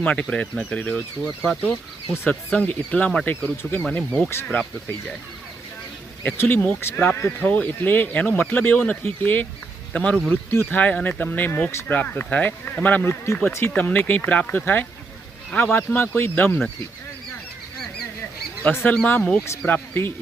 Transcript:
માટે પ્રયત્ન કરી રહ્યો છું અથવા તો હું સત્સંગ એટલા માટે કરું છું કે મને મોક્ષ પ્રાપ્ત થઈ જાય. એકચ્યુઅલી મોક્ષ પ્રાપ્ત થવો એટલે એનો મતલબ એવો નથી કે તમારું મૃત્યુ થાય અને તમને મોક્ષ પ્રાપ્ત થાય, તમારા મૃત્યુ પછી તમને કંઈ પ્રાપ્ત થાય. આ વાતમાં કોઈ દમ નથી. અસલમાં મોક્ષ પ્રાપ્તિ.